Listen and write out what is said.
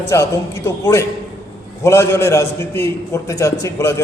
আতঙ্কিত করে ঘোলা জলে রাজনীতি করতে চাচ্ছে, ঘোলা জলে।